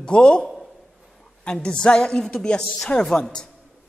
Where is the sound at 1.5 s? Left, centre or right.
Centre.